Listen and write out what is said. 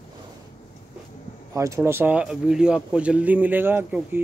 आज थोड़ा सा वीडियो आपको जल्दी मिलेगा क्योंकि